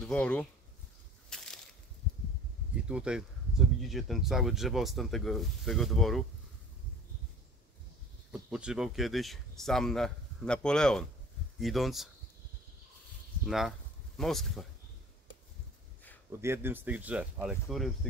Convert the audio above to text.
Dworu. I tutaj, co widzicie, ten cały drzewostan tego dworu odpoczywał kiedyś sam Napoleon, idąc na Moskwę. Pod jednym z tych drzew, ale którym z tych